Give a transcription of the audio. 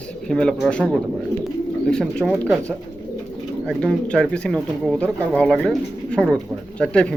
Female আপনারা সংগ্রহ করতে পারেন। দেখছেন চমৎকার, একদম 4 পিসই নতুন কবুতর, কার ভালো লাগলে সংগ্রহ করতে পারেন। চারটাই ফিমেল।